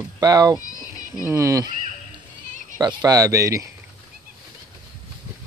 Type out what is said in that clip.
About 580.